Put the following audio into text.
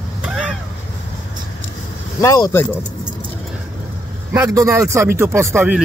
Mało tego. McDonald'sa mi tu postawili.